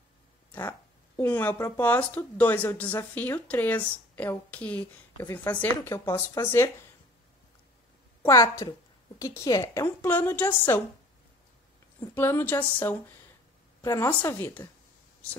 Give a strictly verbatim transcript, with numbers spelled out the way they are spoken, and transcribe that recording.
Tá? Um é o propósito, dois é o desafio, três é o que eu vim fazer, o que eu posso fazer. Quatro, o que que é? É um plano de ação. Um plano de ação para nossa vida.